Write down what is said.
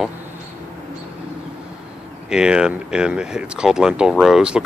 And it's called Lentil Rose. Look